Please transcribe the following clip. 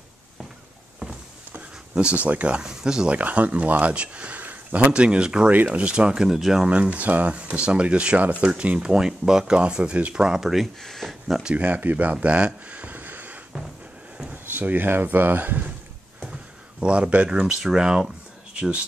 This is like a hunting lodge. The hunting is great. I was just talking to a gentleman. Somebody just shot a 13-point buck off of his property. Not too happy about that. So you have a lot of bedrooms throughout. It's just